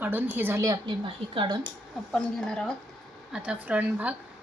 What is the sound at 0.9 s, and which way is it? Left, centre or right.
Speech, right.